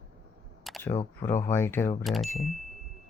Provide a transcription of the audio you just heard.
চোখ পুরো হোয়াইটের উপরে আছে।